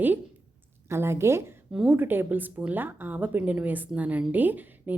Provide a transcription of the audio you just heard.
అలాగే 3 టేబుల్ స్పూన్ల ఆవపిండిని వేస్తున్నానండి. నేను.